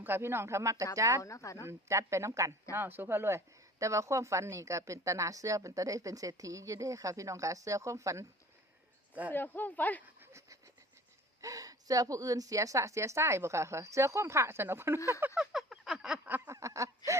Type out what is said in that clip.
ค่ะพี่น้องถ้ามักกะจัด เอาเนาะค่ะเนาะ จัดไปน้ำกันเนาะสุภาพรวย แต่ว่าความฝันนี่ก็เป็นตานาเสื้อเป็นตาได้เป็นเศรษฐีอยู่เด้ค่ะ พี่น้องค่ะเสื้อความฝันก็ เสือความฝัน เสื้อผู้อื่นเสียสะเสียส้ายบ่ค่ะเสื้อความพระสนอเพิ่น